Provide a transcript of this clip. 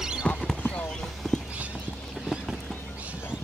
Off of the shoulder.